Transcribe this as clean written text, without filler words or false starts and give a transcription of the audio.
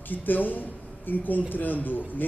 Que estão encontrando.